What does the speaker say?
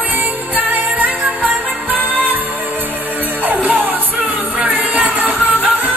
ยิ่งใจรักก็ปล่อยมันไป One, two, three.